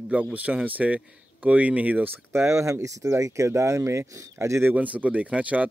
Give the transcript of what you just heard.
Blockbuster होने से कोई नहीं रोक सकता है। और हम इसी तरह के किरदार में अजय देवगन सर को देखना चाहते।